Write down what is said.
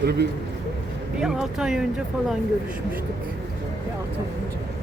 Böyle bir Bir 6 ay önce falan görüşmüştük. Bir 6 ay önce.